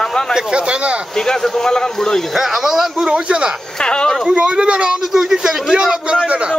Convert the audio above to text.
খেত হয় না। ঠিক আছে, তোমার লাখান বুড়ো হয়ে গেছে। হ্যাঁ, আমার লাখান বুড়ো হইছে না। আর বুড়ো হইলে বেটা, আমি দুই দিন কি আলাপ করবো বেটা?